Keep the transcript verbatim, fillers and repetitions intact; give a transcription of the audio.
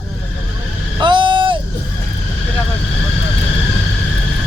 ওই।